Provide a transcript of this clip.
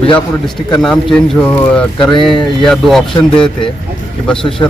Bijapur district का नाम change करें या दो ऑप्शन दिए थे कि बसवेश्वर।